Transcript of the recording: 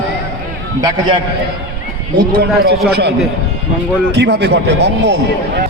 দেখা যাক উৎকণ্ঠার অবসান মঙ্গল কিভাবে ঘটে। মঙ্গল।